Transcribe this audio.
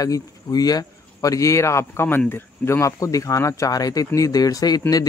लगी हुई है। और ये रहा आपका मंदिर जो हम आपको दिखाना चाह रहे थे इतनी देर से, इतने।